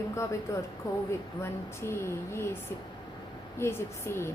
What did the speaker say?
ก็ไปตรวจโควิดวันที่ 20 24